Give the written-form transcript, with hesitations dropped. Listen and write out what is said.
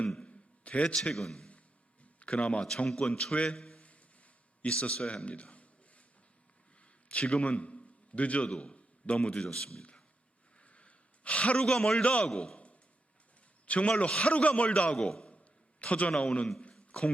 대책은 그나마 정권 초에 있었어야 합니다. 지금은 늦어도 너무 늦었습니다. 하루가 멀다 하고, 정말로 하루가 멀다 하고 터져나오는.